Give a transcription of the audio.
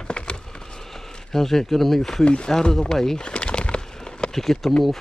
How's that going to move food out of the way to get the more